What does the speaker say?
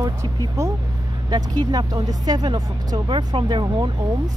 40 people that kidnapped on the 7th of October from their own homes.